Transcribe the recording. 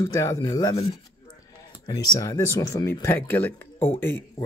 2011. And he signed this one for me, Pat Gillick, 08.